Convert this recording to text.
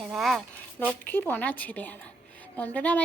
হ্যাঁ, লক্ষ্মী বোনা ছেলে আমার। বন্ধুরা, আমার।